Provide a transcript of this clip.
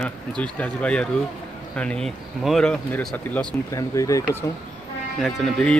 Juice दाजुभाइहरू अनि म र मेरो साथी लक्ष्मण पनि हामी गइरहेको छौँ। यहाँ एकजना।